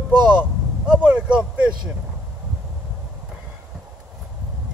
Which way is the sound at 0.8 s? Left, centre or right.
Right.